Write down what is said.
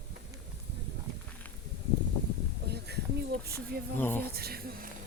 O, jak miło przywiewa wiatr.